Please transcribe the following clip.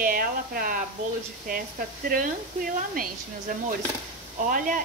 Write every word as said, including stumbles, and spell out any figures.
Ela pra bolo de festa tranquilamente, meus amores. Olha.